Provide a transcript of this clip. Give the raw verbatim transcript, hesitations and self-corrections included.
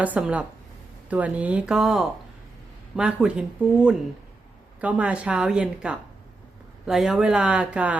สำหรับตัวนี้ก็ มาขูดหินปูน ก็มาเช้าเย็นกลับ ระยะเวลาการ